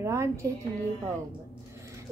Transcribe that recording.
On to new home.